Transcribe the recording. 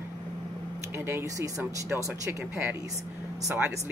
And then you see those are chicken patties. So I just